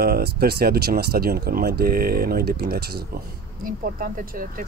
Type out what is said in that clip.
Sper să-i aducem la stadion, că numai de noi depinde acest lucru. Importante cele trei.